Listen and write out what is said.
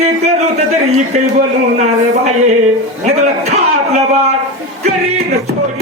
करू तर तरी काही बनवणार बाये, नाही तुला खात लबाड करीन सोडी.